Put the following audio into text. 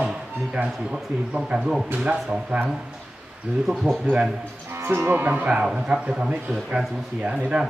มีการฉีดวัคซีนป้องกันโรคปีละ 2 ครั้ง หรือทุก 6 เดือน ซึ่งโรคดังกล่าวนะครับ จะทำให้เกิดการสูญเสียในด้าน